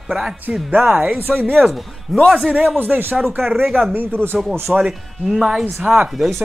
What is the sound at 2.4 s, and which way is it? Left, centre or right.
Speech, right.